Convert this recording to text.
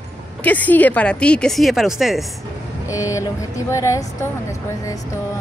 ¿Qué sigue para ti? ¿Qué sigue para ustedes? El objetivo era esto, después de esto.